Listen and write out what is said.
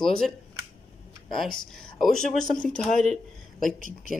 Close it. Nice. I wish there was something to hide it, like you can.